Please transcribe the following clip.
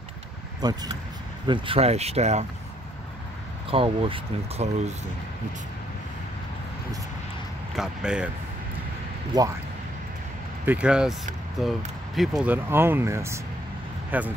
Bunch been trashed out. Car wash been closed, and it's got bad. Why? Because the people that own this hasn't